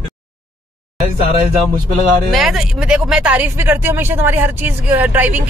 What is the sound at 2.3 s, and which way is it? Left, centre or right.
Speech, centre.